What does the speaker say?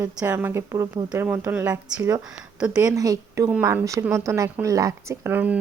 হচ্ছে আমাকে পুরো ভূতের মতন লাগছিল। তো দেন একটু মানুষের মতন এখন লাগছে, কারণ।